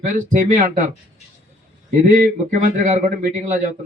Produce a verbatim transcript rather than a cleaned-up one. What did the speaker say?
పేరు స్టెమీ అంటారు. ఇది ముఖ్యమంత్రి గారు కూడా మీటింగ్ లో చెప్తున్నారు.